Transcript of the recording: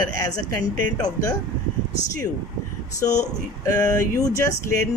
As a content of the stew. So you just let